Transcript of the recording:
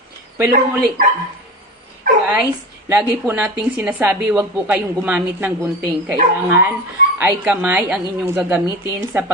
Pero muli, guys, lagi po nating sinasabi, huwag po kayong gumamit ng gunting. Kailangan ay kamay ang inyong gagamitin sa